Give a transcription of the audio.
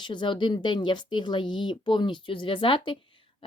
Що за один день я встигла її повністю зв'язати.